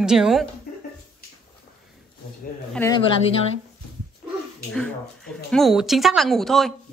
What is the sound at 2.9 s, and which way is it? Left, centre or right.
Speech, centre.